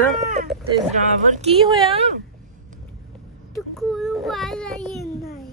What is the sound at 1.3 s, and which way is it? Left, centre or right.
Speech, right.